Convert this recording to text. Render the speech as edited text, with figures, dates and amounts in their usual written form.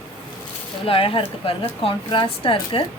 எவ்வளோ அழகாக இருக்குது பாருங்கள், கான்ட்ராஸ்ட்டாக இருக்குது.